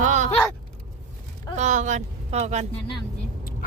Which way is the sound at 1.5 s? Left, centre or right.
Right.